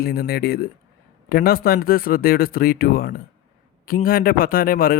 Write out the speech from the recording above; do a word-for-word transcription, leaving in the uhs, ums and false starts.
നിന്ന് നേടിയത്. രണ്ടാം സ്ഥാനത്ത് ശ്രദ്ധയുടെ സ്ത്രീ ടു ആണ്. കിങ് ഖാന്റെ പത്താനെ മറികട.